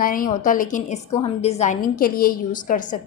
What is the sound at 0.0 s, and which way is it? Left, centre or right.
A woman's voice, left.